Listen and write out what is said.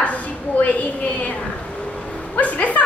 是袂用的啊！我是欲送。